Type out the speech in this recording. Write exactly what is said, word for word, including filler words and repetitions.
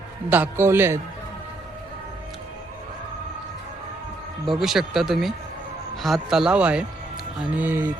दाखवले आहेत. बघू शकता तुम्ही, हा तलाव आहे आणि.